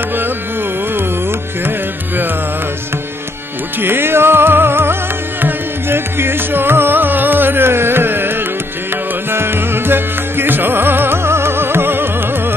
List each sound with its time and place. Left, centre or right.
3.8 s music: right
9.3 s music: right